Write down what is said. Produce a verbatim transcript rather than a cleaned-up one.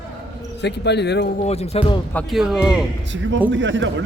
새끼 빨리 내려오고 지금 새로 바뀌어서 지금 없는 게 아니라 원래.